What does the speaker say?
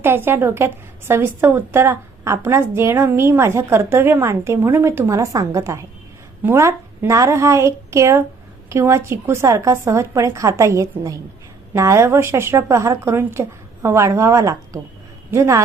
त्याच्या डोक्यात सविस्तर उत्तर आपणास देणं मी माझं कर्तव्य मानते, म्हणून मी तुम्हाला सांगत आहे. मुळात नारळ हा एक केळ किंवा चिकूसारखा सहजपणे खाता येत नाही. नारळ व शस्त्रप्रहार करून वाढवावा लागतो. जो नारळ.